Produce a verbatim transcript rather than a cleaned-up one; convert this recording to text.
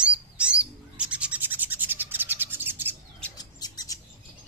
(no speech)